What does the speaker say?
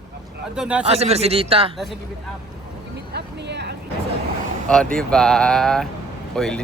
Ando nasa Ah, si Mercedita. Nasa give it up. Meet up niya ang Oh, di ba? Oily.